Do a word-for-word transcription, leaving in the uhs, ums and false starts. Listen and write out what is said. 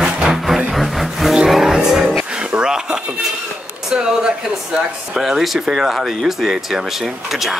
Yes! Robbed. So that kinda sucks. But at least you figured out how to use the A T M machine. Good job.